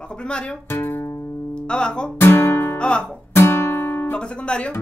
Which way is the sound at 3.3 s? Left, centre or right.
Left.